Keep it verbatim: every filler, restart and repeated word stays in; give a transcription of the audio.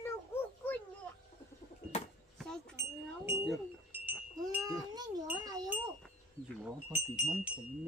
Có thì mong.